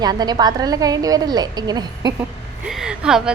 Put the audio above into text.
ഞാൻ തന്നെ പാത്രമെല്ലാം കഴിയേണ്ടി വരില്ലേ എങ്ങനെ. അപ്പോൾ.